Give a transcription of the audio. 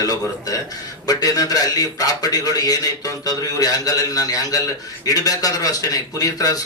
ಎಲ್ಲೋ ಬರುತ್ತೆ. ಬಟ್ ಏನಂದ್ರೆ ಅಲ್ಲಿ ಪ್ರಾಪರ್ಟಿಗಳು ಏನಿತ್ತು ಅಂತಂದ್ರೆ ಇವ್ರು ಆಂಗಲ್ ಅಲ್ಲಿ ನಾನು ಆಂಗಲ್ ಇಡಬೇಕಾದ್ರೂ ಅಷ್ಟೇನೆ. ಪುನೀತ್ ರಾಜ್.